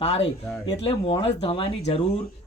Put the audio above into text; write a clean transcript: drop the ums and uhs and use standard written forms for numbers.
તારે. એટલે માણસ થવાની જરૂર.